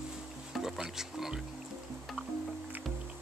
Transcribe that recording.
Weapons.